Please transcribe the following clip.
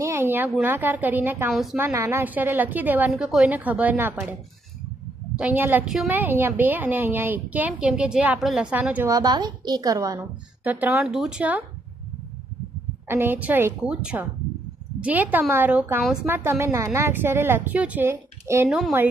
અહીંયા ગુણાકાર કરીને કૌંસમાં નાના અક્ષરે લખી દેવાનું કે કોઈને ખબર ના પડે. તો અહીંયા લખ્યું મેં, અહીંયા 2 અને અહીંયા 1. કેમ? કેમ કે જે આપણો લસાનો જવાબ આવે એ કરવાનો. તો 3 દુ 6 અને 6 એકુ 6. જે તમારો કૌંસમાં તમે નાના અક્ષરે લખ્યું છે એનું.